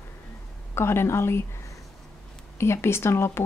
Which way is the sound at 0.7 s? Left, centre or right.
Left.